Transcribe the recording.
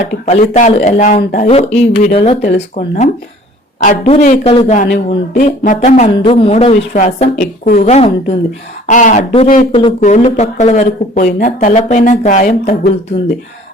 వాటి ఫలితాలు ఎలా ఉంటాయో ఈ వీడియోలో తెలుసుకుందాం. అడ్డురేఖలు గాని ఉంటే మతమందు మూఢ విశ్వాసం ఎక్కువగా ఉంటుంది. ఆ అడ్డురేఖలు గోళ్ళు పక్కల వరకు పోయినా తలపైన గాయం తగులుతుంది.